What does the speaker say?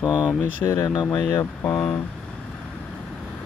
స్వామి శరణమయ్యప్ప.